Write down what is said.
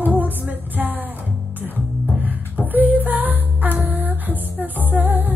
Holds me tight. Fever, I'm his.